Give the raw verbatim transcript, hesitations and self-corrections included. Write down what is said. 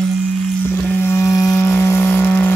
(no speech)